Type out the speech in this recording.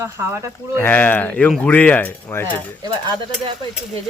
হাওয়াটা পুরো হ্যাঁ, এবং ঘুরে যায় মাঝে সাঝে। এবার আদাটা দেওয়ার পর একটু ভেজে।